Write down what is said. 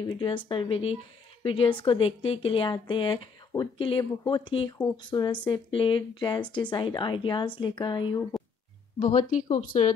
Videos पर मेरी videos को देखने के लिए आते हैं, उनके लिए बहुत ही खूबसूरत से plain dress design ideas लेकर आई हूँ। बहुत ही खूबसूरत।